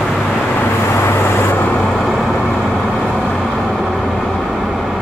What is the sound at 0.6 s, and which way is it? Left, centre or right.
Vehicle, left.